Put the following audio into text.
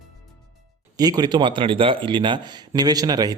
ಈ ಕುರಿತು ಮಾತನಾಡಿದ ಇಲ್ಲಿನ ನಿವೇಶನ ರಹಿತ.